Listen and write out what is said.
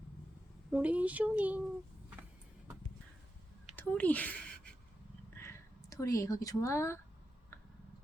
우리 슈이. 토리. 토리, 거기 좋아?